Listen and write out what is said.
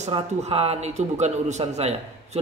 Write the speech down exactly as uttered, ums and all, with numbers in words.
Terserah Tuhan, itu bukan urusan saya.